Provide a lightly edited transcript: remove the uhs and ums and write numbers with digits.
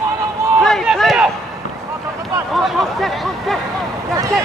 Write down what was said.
Play, play.